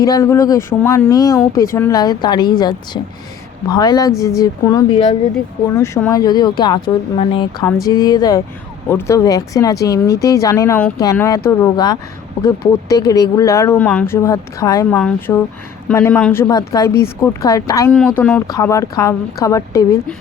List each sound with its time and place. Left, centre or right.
0.0 s a woman's voice: centre